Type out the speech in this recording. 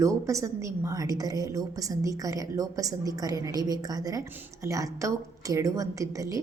ಲೋಪಸಂಧಿ ಮಾಡಿದರೆ, ಲೋಪಸಂಧಿ ಕಾರ್ಯ ನಡಿಬೇಕಾದರೆ ಅಲ್ಲಿ ಅರ್ಥವು ಕೆಡುವಂತಿದ್ದಲ್ಲಿ.